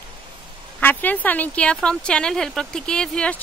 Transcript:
Hi friends, আমি কেয়া from channel হেল্পরক থেকে। Viewers,